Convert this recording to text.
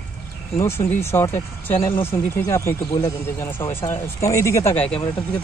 Narsingdi short channel Narsingdi থেকে আপনি একটু বলে দেন যে যেন সবাই এদিকে তাকায়, ক্যামেরাটার দিকে।